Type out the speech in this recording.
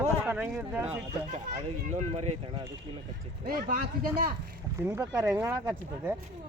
ಅದು ಇನ್ನೊಂದು ಮರಿ ಐತಣ್ಣ, ಅದಕ್ಕಿನ್ನ ಕಚ್ಚೈತೆ. ತಿನ್ಬೇಕಾದ್ರೆ ಹೆಂಗಣ ಕಚ್ಚುತ್ತದೆ.